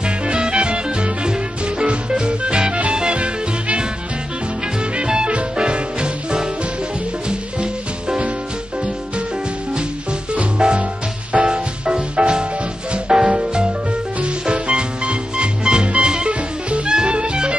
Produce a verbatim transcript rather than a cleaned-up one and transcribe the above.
(no speech)